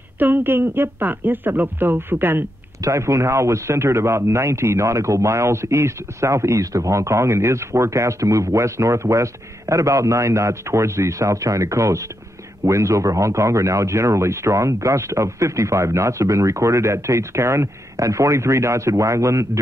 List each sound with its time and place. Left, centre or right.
0.2 s speech: right
2.8 s a man's voice: right